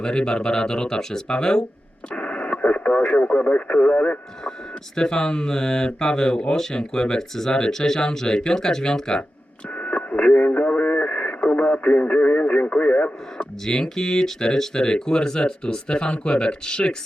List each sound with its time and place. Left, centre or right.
0.0 s speech: left
2.1 s speech: left
4.9 s speech: centre
9.7 s speech: left
13.4 s speech: left